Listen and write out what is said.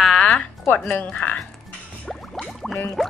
ขวดหนึ่งค่ะ 1